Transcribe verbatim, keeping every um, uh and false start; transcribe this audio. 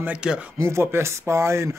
Make you move up your spine.